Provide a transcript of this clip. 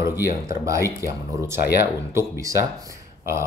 Yang terbaik ya menurut saya untuk bisa